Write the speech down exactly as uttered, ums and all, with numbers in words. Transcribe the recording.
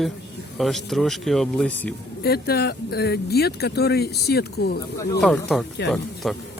Аж трошки облисів. Это э, дед, который сетку Так, так, так, тянет. Так.